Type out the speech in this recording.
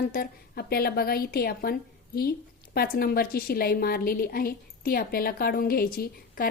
नंतर आपल्याला बघा इथे आपण ही 5 नंबरची शिलाई मारलेली आहे, ती आपल्याला काढून घ्यायची. कारण